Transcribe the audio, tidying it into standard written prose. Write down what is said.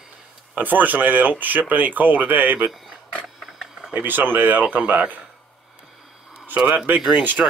Unfortunately, they don't ship any coal today, but maybe someday that'll come back. So that big green structure.